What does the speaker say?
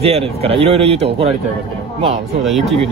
JR ですから、いろいろ言うと怒られちゃいますけど、まあそうだ、雪国。